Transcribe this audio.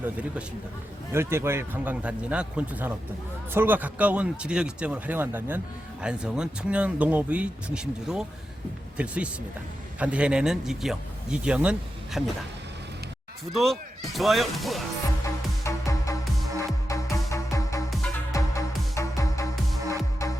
불러드릴 것입니다. 열대과일 관광단지나 곤충산업 등 서울과 가까운 지리적 이점을 활용한다면 안성은 청년 농업의 중심지로 될 수 있습니다. 반드시 해내는 이기영, 이기영은 합니다. 구독, 좋아요.